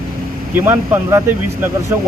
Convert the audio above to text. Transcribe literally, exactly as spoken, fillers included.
किमान पंधरा ते वीस नगरसेवक.